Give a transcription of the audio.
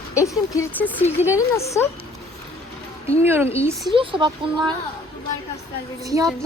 Eflin, Pritt'in silgileri nasıl? Bilmiyorum, iyi siliyorsa bak bunlar fiyatları.